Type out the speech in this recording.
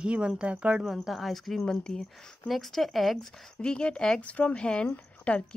घी बनता है, कर्ड बनता है, आइसक्रीम बनती है। नेक्स्ट है eggs. We get eggs from hen, turkey.